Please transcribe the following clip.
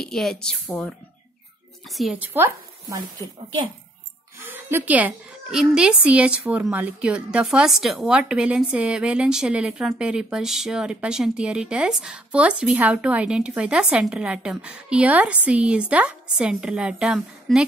CH4 molecule. Okay. Look here, in this CH4 molecule, the first what valence shell electron pair repulsion theory tells, first we have to identify the central atom. Here C is the central atom.